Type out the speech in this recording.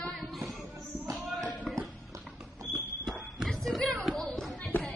It's too good of a goalie. What can I say?